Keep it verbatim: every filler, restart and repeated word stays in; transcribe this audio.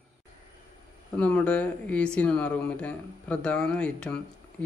അപ്പോൾ നമ്മുടെ ഈ സിനിമ റൂമിലെ പ്രധാന ഐറ്റം.